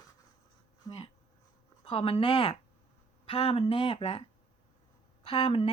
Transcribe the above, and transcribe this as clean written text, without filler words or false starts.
เนี่ย พอมันแนบ ผ้ามันแนบแล้ว ผ้ามันแน